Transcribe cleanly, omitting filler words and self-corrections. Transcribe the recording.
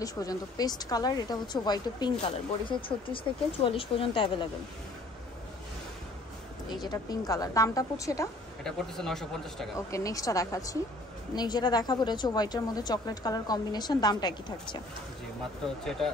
পর্যন্ত। Paste colour, এটা হচ্ছে হোয়াইট ও pink colour. Body size 36 থেকে 44 পর্যন্ত অ্যাভেলেবেল। এই যেটা পিঙ্ক কালার, দামটা পড়ছে এটা? এটা পড়তেছে 950 টাকা। ওকে, নেক্সটটা দেখাচ্ছি। নেক্সট যেটা দেখাবো এটা হচ্ছে হোয়াইটের মধ্যে chocolate colour combination, দামটা একই থাকছে। জি, মাত্র হচ্ছে এটা।